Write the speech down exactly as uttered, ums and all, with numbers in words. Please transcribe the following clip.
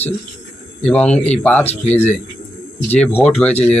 এবং এই পাঁচ ফেজে যে ভোট হয়েছে।